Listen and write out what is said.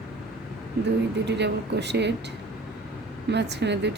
2, দুটি double crochet, মাঝখানে দুটি।